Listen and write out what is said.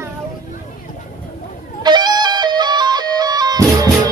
(no speech)